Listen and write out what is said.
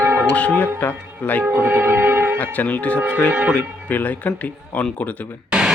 অবশ্যই একটা লাইক করে দেবেন আর চ্যানেলটি সাবস্ক্রাইব করে বেল আইকনটি অন করে দেবেন।